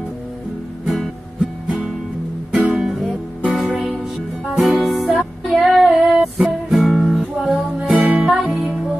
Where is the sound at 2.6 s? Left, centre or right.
Centre.